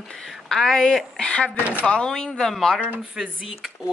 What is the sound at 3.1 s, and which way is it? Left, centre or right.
Speech, centre.